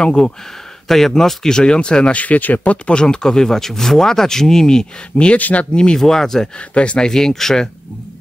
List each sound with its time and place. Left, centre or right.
0.0 s speech: centre
0.8 s speech: centre
2.1 s speech: left
2.9 s speech: left
5.1 s speech: left
5.9 s speech: centre
6.7 s speech: left
7.1 s speech: centre